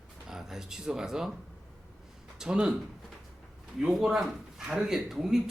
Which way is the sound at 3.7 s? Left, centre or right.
Centre.